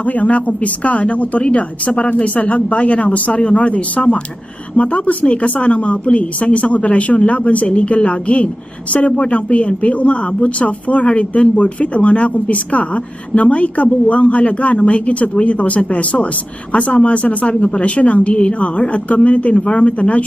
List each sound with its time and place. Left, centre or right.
0.0 s speech: left